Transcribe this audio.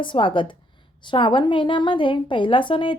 स्वागत. श्रावण महिन्यामध्ये पहिला सण.